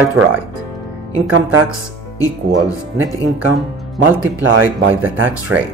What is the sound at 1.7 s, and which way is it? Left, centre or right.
Speech, centre.